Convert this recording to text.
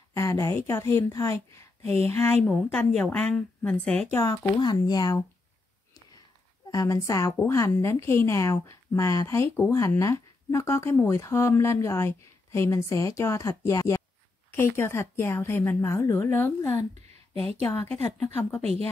để cho thêm thôi. Thì 2 muỗng canh dầu ăn mình sẽ cho củ hành vào. Mình xào củ hành đến khi nào mà thấy củ hành á nó có cái mùi thơm lên rồi thì mình sẽ cho thịt vào. Khi cho thịt vào thì mình mở lửa lớn lên để cho cái thịt nó không có bị ra.